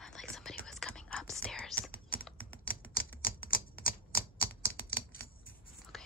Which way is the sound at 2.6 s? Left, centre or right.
Left.